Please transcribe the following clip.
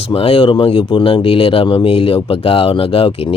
Mas maayo ra man gyud po nang dili ra mamili og pagkaon agaw kini.